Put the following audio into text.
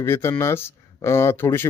वेतनास थोडीशी.